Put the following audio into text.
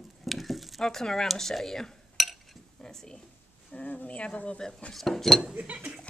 I'll come around and show you. Let's see. Let me add a little bit of cornstarch.